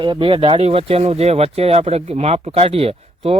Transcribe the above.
બે ડાળી વચ્ચેનું જે વચ્ચે આપણે માપ કાઢીએ તો.